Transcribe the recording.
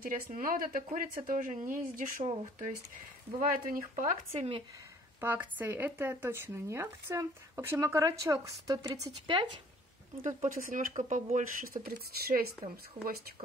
Интересно, но вот эта курица тоже не из дешевых, то есть бывает у них по акции, это точно не акция. В общем, окорочок 135, тут получился немножко побольше, 136 там с хвостиком.